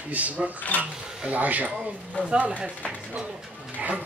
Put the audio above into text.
يسبق العشاء. صالح.